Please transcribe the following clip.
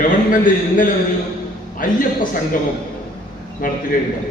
Government ഇന്നലെ ഒരു അയ്യപ്പ സംഗമം നടത്തുകയുണ്ടായി.